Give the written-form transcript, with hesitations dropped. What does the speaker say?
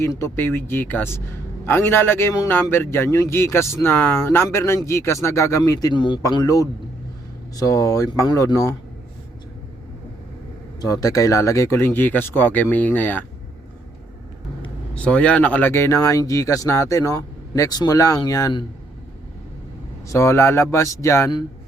To pay with GCash. Ang ilalagay mong number dyan, yung GCash na number ng GCash na gagamitin mong pang-load. So, yung pang-load, no? So, teka, ilalagay ko lang yung GCash ko. Okay, may ingay ah. So, yan, nakalagay na nga yung GCash natin, no? Next mo lang, yan. So, lalabas dyan.